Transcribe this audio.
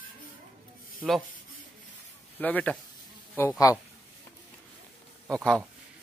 लो लो बेटा, ओ खाओ, ओ खाओ।